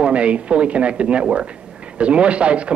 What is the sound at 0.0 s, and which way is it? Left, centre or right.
Speech, right.